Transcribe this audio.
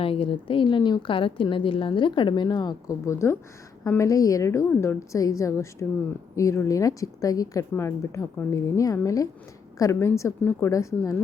ಆಗಿರುತ್ತೆ. ಇಲ್ಲ ನೀವು ಖಾರ ತಿನ್ನೋದಿಲ್ಲ ಅಂದರೆ ಕಡಿಮೆನೂ ಹಾಕ್ಕೋಬೋದು. ಆಮೇಲೆ ಎರಡು ದೊಡ್ಡ ಸೈಜ್ ಆಗೋಷ್ಟು ಈರುಳ್ಳಿನ ಚಿಕ್ಕದಾಗಿ ಕಟ್ ಮಾಡಿಬಿಟ್ಟು ಹಾಕ್ಕೊಂಡಿದ್ದೀನಿ. ಆಮೇಲೆ ಕರ್ಬೇವಿನ ಸೊಪ್ಪನ್ನು ಕೂಡ ನಾನು.